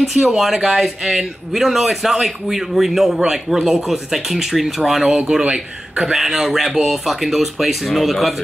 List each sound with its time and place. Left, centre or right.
0.0 s a man's voice: centre
5.1 s speech: right
6.1 s a man's voice: centre